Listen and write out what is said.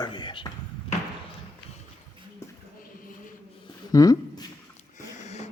Bir yer. Hı?